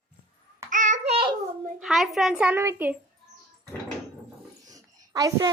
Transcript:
Hi friends Anu Vicky. Hi friends.